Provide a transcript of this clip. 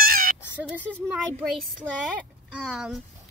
So this is my bracelet.